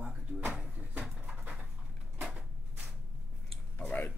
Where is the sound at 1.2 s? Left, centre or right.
Centre.